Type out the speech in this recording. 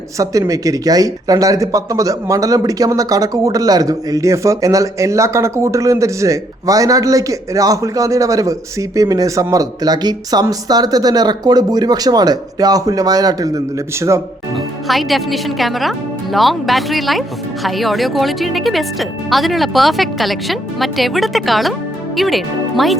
സത്യൻ മേക്കേരിക്കായി. 2019 മണ്ഡലം പിടിക്കാമെന്ന കണക്കുകൂട്ടലിലായിരുന്നു LDF. എന്നാൽ എല്ലാ കണക്കുകൂട്ടലുകളും തെറ്റിച്ച് വയനാട്ടിലേക്ക് രാഹുൽ ഗാന്ധിയുടെ വരവ് CPMനെ സമ്മർദ്ദത്തിലാക്കി. സംസ്ഥാനത്തെ തന്നെ റെക്കോർഡ് ഭൂരിപക്ഷമാണ് രാഹുലിന് വയനാട്ടിൽ നിന്ന് ലഭിച്ചത്. High definition camera, long battery life, high audio quality ഉണ്ടെങ്കിൽ ബെസ്റ്റ്. അതിനുള്ള പെർഫെക്റ്റ് കളക്ഷൻ മറ്റെവിടത്തെക്കാളും ഇവിടെയുണ്ട്. മൈ.